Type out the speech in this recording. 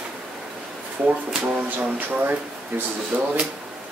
4 for Bronze Arm Tribe, use his ability.